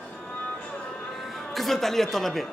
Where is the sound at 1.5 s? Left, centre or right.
Centre.